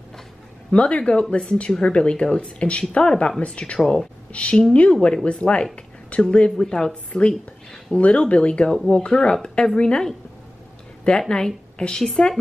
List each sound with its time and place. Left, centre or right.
0.7 s speech: left
3.8 s speech: centre
4.3 s speech: left
7.1 s speech: left
11.1 s a woman's voice: centre